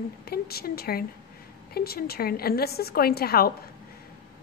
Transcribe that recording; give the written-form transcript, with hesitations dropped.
Pinch and turn, pinch and turn. And this is going to help.